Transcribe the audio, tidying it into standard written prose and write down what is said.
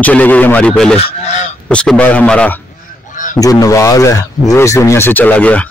चले गई हमारी पहले, उसके बाद हमारा जो नवाज है वो इस दुनिया से चला गया।